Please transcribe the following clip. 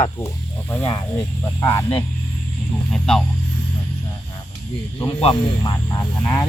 ธุ พ่อพญาเอ้ย ประทานเด้ ให้ลูกให้เต้า สมความมุ่งมาดปรารถนาเ